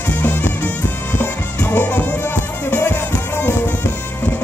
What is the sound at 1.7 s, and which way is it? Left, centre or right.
Music, centre.